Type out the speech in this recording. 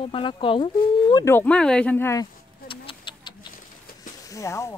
มะละกออู้ดกมากเลยชันชัย เนี่ยเฮา